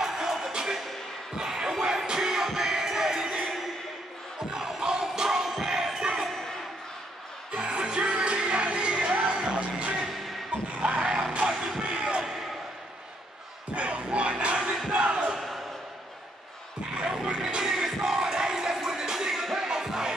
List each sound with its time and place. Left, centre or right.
0.0 s music: centre
1.3 s basketball bounce: centre
1.8 s music: centre
4.5 s music: centre
5.9 s a sound: centre
7.5 s music: right
10.8 s vehicle: right
11.3 s music: centre
13.7 s a sound: right
14.9 s battle cry: right
15.3 s crowd: centre
16.9 s music: right